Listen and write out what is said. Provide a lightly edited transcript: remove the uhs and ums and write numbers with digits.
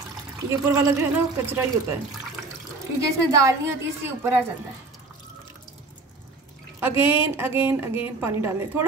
ये ऊपर वाला जो है ना वो कचरा ही होता है, क्योंकि इसमें दाल नहीं होती इसलिए ऊपर आ जाता है। Again again again पानी डालें थोड़ा।